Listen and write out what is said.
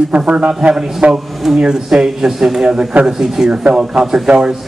We prefer not to have any smoke near the stage, just as a courtesy to your fellow concert goers.